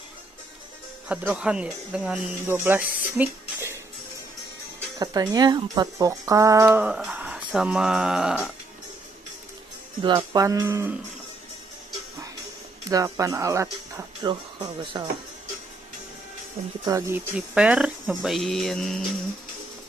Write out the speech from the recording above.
Hadrohan ya dengan 12 mic. Katanya 4 vokal sama 8 alat hadroh kalau nggak salah. Dan kita lagi prepare nyobain.